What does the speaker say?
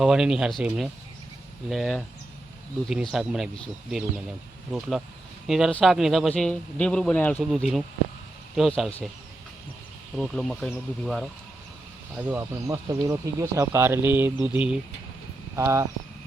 ભવાની નિહાળશે એમને, એટલે દૂધીની શાક બનાવી દઈશું દેરુને એમ. રોટલા નહીં ત્યારે શાક નહીં તો પછી ઢેબરું બનાવી આલશું દૂધીનું, તેવો ચાલશે. રોટલો મકાઈનો દૂધીવાળો. આ જો આપણે મસ્ત વેલો થઈ ગયો છે. આ કારેલી, દૂધી, આ.